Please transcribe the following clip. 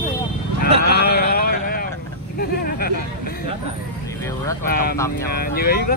Review rất là công tâm nha. Như ý rất.